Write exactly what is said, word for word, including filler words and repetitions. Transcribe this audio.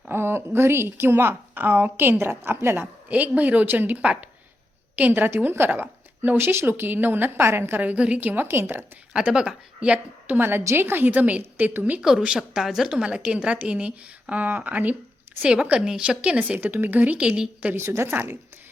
घरी किंवा केंद्रात आपल्याला एक भैरवचंडी पाठ केंद्रात येऊन करावा. नऊशे श्लोकी नवनाथ पारायण करावे घरी किंवा केंद्रात. आता बघा, यात तुम्हाला जे काही जमेल ते तुम्ही करू शकता. जर तुम्हाला केंद्रात येणे आणि सेवा करणे शक्य नसेल तर तुम्ही घरी केली तरीसुद्धा चालेल.